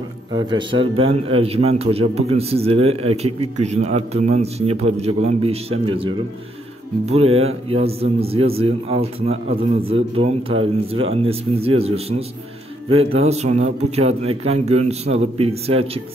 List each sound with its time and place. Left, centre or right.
0.3 s a man's voice: centre